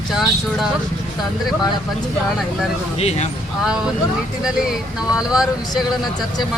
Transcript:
ಚಹಾ ಚೂಡ ಅಂತ ಅಂದರೆ ಭಾಳ ಪಂಚಪ್ರಾಣ ಎಲ್ಲರಿಗೂ. ಆ ಒಂದು ನಿಟ್ಟಿನಲ್ಲಿ ನಾವು ಹಲವಾರು ವಿಷಯಗಳನ್ನು ಚರ್ಚೆ.